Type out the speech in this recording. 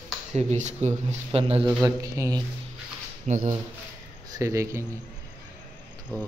से भी इसको इस पर नज़र रखेंगे, नज़र से देखेंगे। तो।